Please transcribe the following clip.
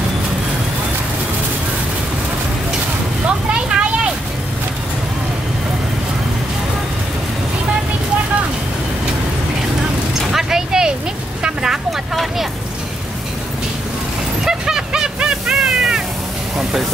បងស្រីហើយហី22000បងអត់អីទេនេះកាមេរ៉ាពងអថតនេះ។